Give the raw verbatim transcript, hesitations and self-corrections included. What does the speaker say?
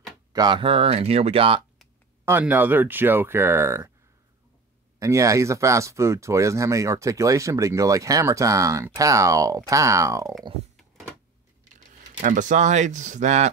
Got her, and here we got another Joker. And yeah, he's a fast food toy. He doesn't have any articulation, but he can go like hammer time, pow, pow. And besides that,